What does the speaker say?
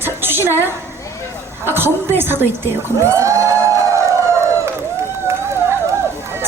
주시나요? 아, 건배사도 있대요. 건배사.